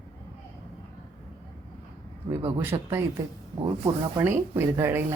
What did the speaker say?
तुम्ही बघू शकता, इथे गूळ पूर्णपणे विरघळलेला.